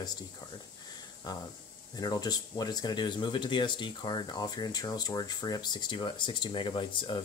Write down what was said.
SD card. And it'll just, what it's going to do is move it to the SD card off your internal storage, free up 60 megabytes of